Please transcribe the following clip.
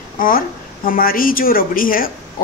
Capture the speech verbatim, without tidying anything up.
और हमारी जो रबड़ी है।